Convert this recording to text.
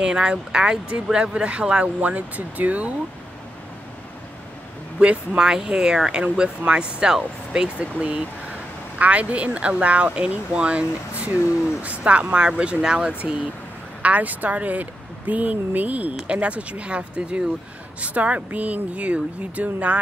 And I did whatever the hell I wanted to do with my hair and with myself, basically. I didn't allow anyone to stop my originality. I started being me, and that's what you have to do. Start being you. You do not